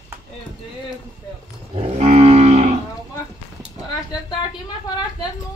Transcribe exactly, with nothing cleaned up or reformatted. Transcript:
Meu Deus do céu. Calma. Forasteiro tá aqui, mas forasteiro não.